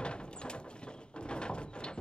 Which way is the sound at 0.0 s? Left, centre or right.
Left.